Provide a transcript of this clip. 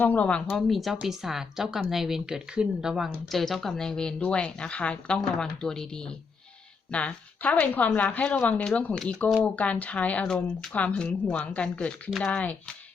ต้องระวังเพราะมีเจ้าปีศาจเจ้ากรรมนายเวรเกิดขึ้น ระวังเจอเจ้ากรรมนายเวรด้วยนะคะ ต้องระวังตัวดีๆนะถ้าเป็นความรักให้ระวังในเรื่องของอีโก้การใช้อารมณ์ความหึงหวงกันเกิดขึ้นได้